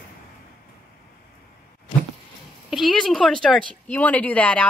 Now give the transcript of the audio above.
If you're using cornstarch, you want to do that out.